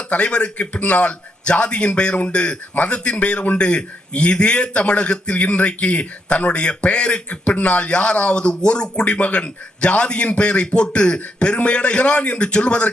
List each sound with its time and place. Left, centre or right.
0.1 s a man's voice: left